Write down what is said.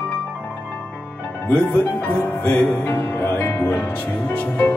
Người vẫn quên về ngày buồn chiến tranh.